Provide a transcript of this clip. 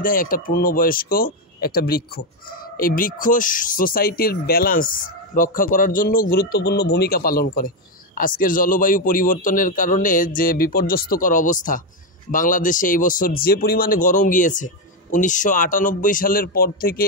দেয় একটা পূর্ণবয়স্ক একটা বৃক্ষ। এই বৃক্ষ সোসাইটির ব্যালেন্স রক্ষা করার জন্য গুরুত্বপূর্ণ ভূমিকা পালন করে। আজকের জলবায়ু পরিবর্তনের কারণে যে বিপর্যস্তকর অবস্থা, বাংলাদেশে এই বছর যে পরিমাণে গরম গিয়েছে, 1998 সালের পর থেকে।